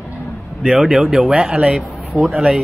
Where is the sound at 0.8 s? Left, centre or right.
Centre.